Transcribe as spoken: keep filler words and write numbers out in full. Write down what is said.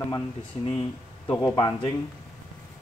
Teman, di sini toko pancing.